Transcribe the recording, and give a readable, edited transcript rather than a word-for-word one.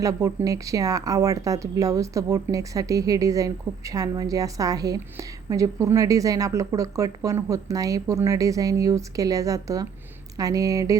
बोटनेकची आवडतात ब्लाऊज, तर बोटनेकसाठी हे डिझाईन खूप छान म्हणजे असं आहे. म्हणजे पूर्ण डिझाईन आपलं कुठं कट पण होत नाही, पूर्ण डिझाईन यूज केल्या जातं आणि.